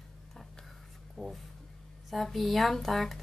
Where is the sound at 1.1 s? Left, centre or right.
Centre.